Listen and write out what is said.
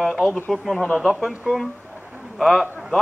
Al de Pokémon gaan naar dat punt komen.